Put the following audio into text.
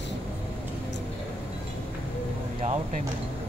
ಯಾವ ಟೈಮಲ್ಲಿ?